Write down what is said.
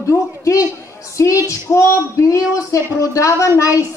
Продукти, всичко био се продава най.